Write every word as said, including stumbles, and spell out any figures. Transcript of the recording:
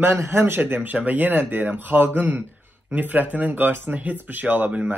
Mən həmişə demişəm və yenə deyirəm, xalqın nifrətinin qarşısını heç bir şey ala bilməz.